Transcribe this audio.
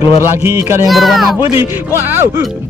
Keluar lagi ikan yang berwarna putih. Wow.